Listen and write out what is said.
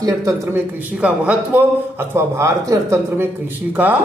अर्थतंत्र में कृषि का महत्व अथवा भारतीय अर्थतंत्र में कृषि का।